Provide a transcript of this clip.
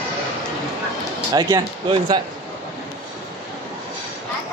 来，行，Go inside。